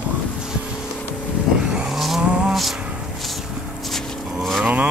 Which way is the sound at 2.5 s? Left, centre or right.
Centre.